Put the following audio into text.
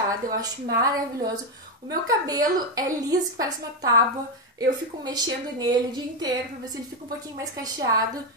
Eu acho maravilhoso. O meu cabelo é liso, que parece uma tábua. Eu fico mexendo nele o dia inteiro pra ver se ele fica um pouquinho mais cacheado.